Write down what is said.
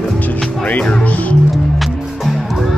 Vintage Raiders.